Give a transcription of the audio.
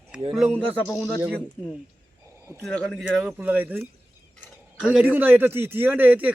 పుల్లగా ఉందా, సప్పగా ఉందా? తీయ ఉత్తి రకానికి జర పుల్లగా అవుతుంది. కానీ గట్టిగా ఉందా? ఎట్లా తీయంటే అయితే.